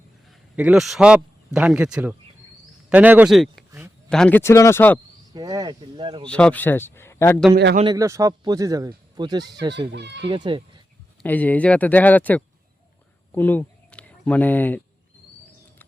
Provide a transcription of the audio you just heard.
এগুলো সব ধান ক্ষেত ছিল, তাই না কৌশিক? ধান ক্ষেত ছিল না সব? সব শেষ একদম। এখন এগুলো সব পচে যাবে, পচে শেষ হয়ে যাবে, ঠিক আছে। এই যে এই জায়গাতে দেখা যাচ্ছে কোনো মানে।